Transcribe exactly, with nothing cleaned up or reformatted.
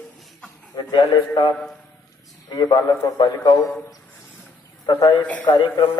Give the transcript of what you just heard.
विद्यालय स्टाफ, प्रिय बालक और बालिकाओं तथा इस कार्यक्रम।